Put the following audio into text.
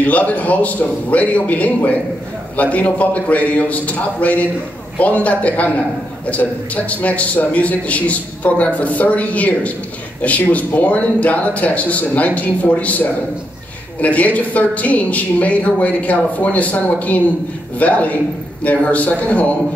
Beloved host of Radio Bilingüe, Latino Public Radio's top-rated Onda Tejana. That's a Tex-Mex music that she's programmed for 30 years. Now, she was born in Donna, Texas in 1947. And at the age of 13, she made her way to California, San Joaquin Valley, near her second home.